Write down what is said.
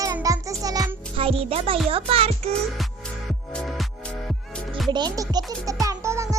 രണ്ടാമത്തെ സ്ഥലം ഹരിത bio park. ഇവിടെയും ടിക്കറ്റ് എടുത്തിട്ടാണ് കേട്ടോ ഞങ്ങൾ.